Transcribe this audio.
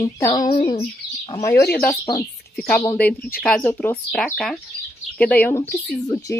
Então, a maioria das plantas que ficavam dentro de casa eu trouxe pra cá, porque daí eu não preciso de